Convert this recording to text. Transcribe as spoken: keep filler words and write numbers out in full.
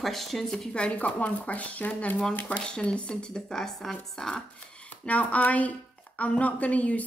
Questions. If you've only got one question, then one question, listen to the first answer. Now, I, I'm not going to use